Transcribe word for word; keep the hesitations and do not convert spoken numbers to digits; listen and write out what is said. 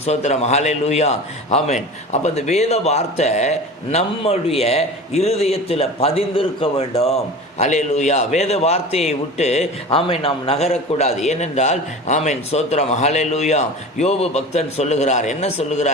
சோத்திரம், ஹல்லேலூயா, ஆமென். அப்போ இந்த வேத வார்த்தை நம்முடைய இருதயத்தில் பதிந்திருக்க வேண்டும். ஹல்லேலூயா. வேத வார்த்தையை விட்டு, ஆமென், நாம் நகரக்கூடாது. ஏனென்றால், ஆமென், சோத்திரம், ஹல்லேலூயா, யோபு பக்தன் சொல்லுகிறார். என்ன சொல்லுகிறார்?